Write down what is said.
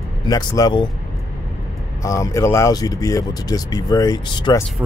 Next level. It allows you to be able to just be very stress-free.